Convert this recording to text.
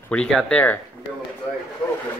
What do you got there? We got a little Diet Coke.